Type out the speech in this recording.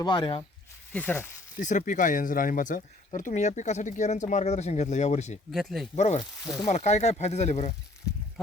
बाऱ्या. तिसरा. तिसरं पीक आहे यांचं डाळिंबाचं. तर तुम्ही या पिकासाठी केरनचं मार्गदर्शन घेतलं यावर्षी? घेतलंय. बरोबर. तर तुम्हाला काय काय फायदे झाले बरं?